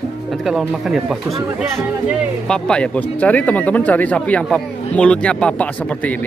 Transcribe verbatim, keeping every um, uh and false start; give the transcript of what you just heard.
Nanti kalau makan ya bagus ini, bos. Papak ya, bos. Cari teman-teman, cari sapi yang pap, mulutnya papak seperti ini.